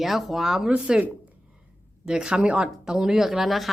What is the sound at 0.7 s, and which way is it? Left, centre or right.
A woman's voice, right.